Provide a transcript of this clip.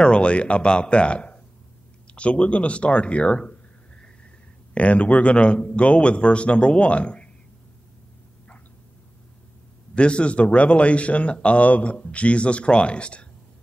About that. So we're going to start here, and we're going to go with verse number 1. This is the revelation of Jesus Christ.